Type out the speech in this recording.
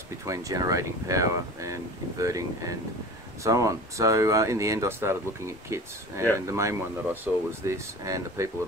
Between generating power and inverting and so on. So in the end I started looking at kits, and the main one that I saw was this, and the people that